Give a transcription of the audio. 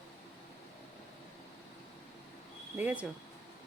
দেখেছো?